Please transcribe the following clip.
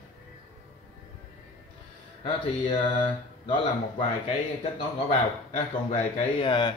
Đó thì đó là một vài cái kết nối ngõ vào. Còn về cái